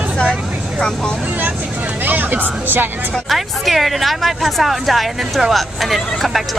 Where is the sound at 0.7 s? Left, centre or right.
Centre.